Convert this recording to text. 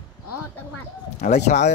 អូដឹងបាត់។ ឥឡូវឆ្លើយ។